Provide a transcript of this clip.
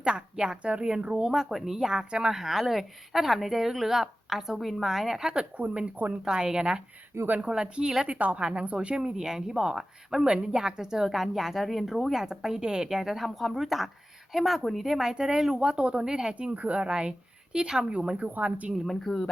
จักอยากจะเรียนรู้มากกว่านี้อยากจะมาหาเลย ถ้าถามในใจลึกๆอะอัศวินไม้เนี่ยถ้าเกิดคุณเป็นคนไกลกันนะ อยู่กันคนละที่และติดต่อผ่านทางโซเชียลมีเดียอย่างที่บอกอะมันเหมือนอยากจะเจอกันอยากจะเรียนรู้ อยากจะไปเดท อยากจะทำความรู้จักให้มากกว่านี้ได้ไหมจะได้รู้ว่าตัวตนที่แท้จริงคืออะไร ที่ทำอยู่มันคือความจริงหรือมันคือ